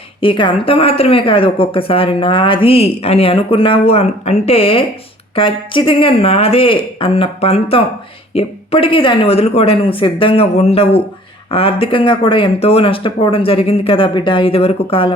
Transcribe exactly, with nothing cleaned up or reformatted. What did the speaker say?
ఇక అంత మాత్రమే కాదు, ఒక్కొక్కసారి నాది అని అనుకున్నావు అంటే ఖచ్చితంగా నాదే అన్న పంతం ఎప్పటికీ దాన్ని వదులుకోవడానికి నువ్వు సిద్ధంగా ఉండవు. ఆర్థికంగా కూడా ఎంతో నష్టపోవడం జరిగింది కదా బిడ్డ ఇదివరకు కాలం.